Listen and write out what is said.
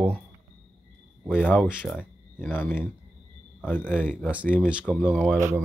Yahawashi, you know what I mean? Hey, that's the image come down a while ago.